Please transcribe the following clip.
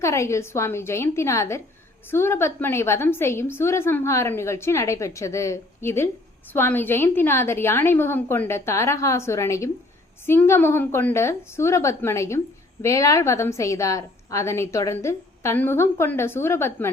கரையில் சுவாமி ஜெயந்திநாதர் சூரபத்மனை வதம் செய்யும் சூரசம்ஹாரம் நிகழ்ச்சி நடைபெற்றது. இதில் சுவாமி ஜெயந்திநாதர் யானை முகம் கொண்ட தாரகாசுரனையும் சிங்க முகம் கொண்ட சூரபத்மனையும் வேளால் வதம் செய்தார். அதனைத் தொடர்ந்து தன்முகம் கொண்ட சூரபத்மன்